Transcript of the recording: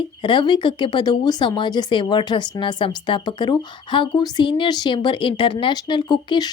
ರವಿ ಕಕ್ಕೆಪದವು ಸಮಾಜ ಸೇವಾ ಟ್ರಸ್ಟ್ನ ಸಂಸ್ಥಾಪಕರು ಹಾಗೂ senior chamber international Kukke.